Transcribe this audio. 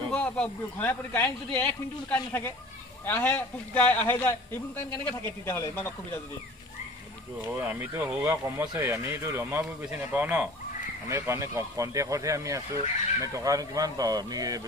ঘনাই প্ৰতি কাৰেণ্ট যদি এক মিনিটো কাৰেণ্ট নাথাকে, আহে পোক যায়, আহে যায়, সেইবোৰ কাৰেণ্ট কেনেকৈ থাকে তেতিয়াহ'লে ইমান অসুবিধা যদি? এইটোতো হয়, আমিতো সৰু সুৰা কৰ্মচাৰী, আমিতো দৰমহাবোৰ বেছি নাপাওঁ ন। আমি মানে কণ্ট্ৰেক্টতহে আমি আছোঁ। আমি টকানো কিমান পাওঁ আমি?